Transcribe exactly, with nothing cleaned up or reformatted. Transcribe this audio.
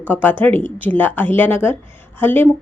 तालुका पाथर्डी, जिल्हा अहिल्यानगर, हल्लेमुक्त.